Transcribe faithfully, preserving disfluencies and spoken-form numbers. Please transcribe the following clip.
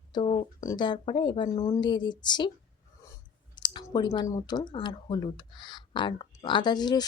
তো দেওয়ার পরে এবার নুন দিয়ে দিচ্ছি পরিমাণ মতন, আর হলুদ আর আদা জিরে।